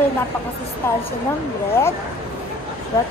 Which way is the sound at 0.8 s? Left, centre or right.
Centre.